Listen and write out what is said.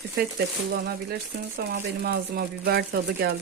Pipet de kullanabilirsiniz ama benim ağzıma biber tadı geldi.